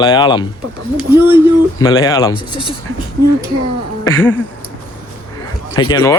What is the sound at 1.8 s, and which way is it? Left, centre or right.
Speech, centre.